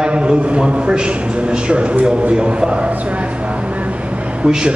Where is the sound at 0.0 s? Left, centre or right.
Right.